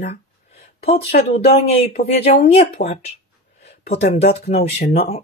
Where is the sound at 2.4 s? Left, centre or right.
Left.